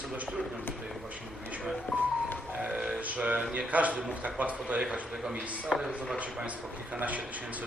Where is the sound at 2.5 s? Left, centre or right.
Right.